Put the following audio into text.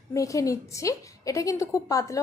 মেখে নিচ্ছি। এটা কিন্তু খুব পাতলা।